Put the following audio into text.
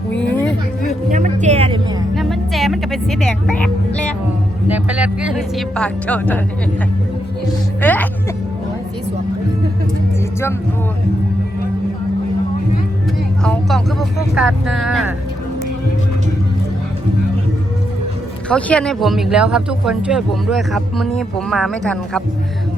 อุ้ย เนี่ยมันแจเดี๋ยวแม่ นั่นมันแจมันก็เป็นสีแดงแป๊ดเลย แดงไปแล้วก็ยังสีปากเจ้าตอนนี้ เอ๊ะ โอ้ยสีสวม สีชมพูเอากล่องขึ้นมาโฟกัสนะเขาเครียดให้ผมอีกแล้วครับ ทุกคนช่วยผมด้วยครับมื้อนี้ผมมาไม่ทันครับ